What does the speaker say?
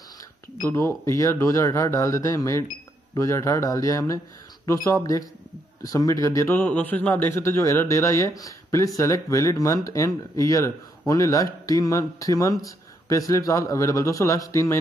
तो ईयर 2018 डाल देते हैं, मई 2018 डाल दिया है हमने। दोस्तों आप देख सबमिट कर दिया। तो दोस्तों इसमें आप देख सकते हैं जो एरर दे रहा है ये, please select valid month and year only last 3 months pay slips are available। दोस्तों लास्ट 3 महीने।